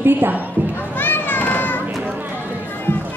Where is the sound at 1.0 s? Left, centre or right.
Left.